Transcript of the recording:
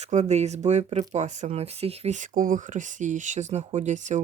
Склади із боєприпасами всіх військових Росії, що знаходяться у